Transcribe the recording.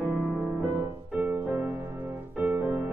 (no speech)